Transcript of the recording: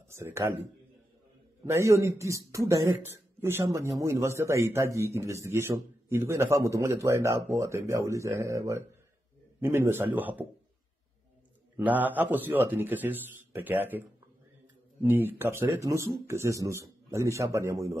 Serikali, na hiyo ni it is too direct. Hiyo shamba ni ya Moi University, hata haihitaji investigation. Ilikuwa inafaa mtu mmoja tu aenda hapo atembea aulize, mimi nimesaliwa hapo, na hapo sio ati ni Kesses peke yake, ni Kapseret nusu, Kesses nusu, lakini shamba ni ya Moi University.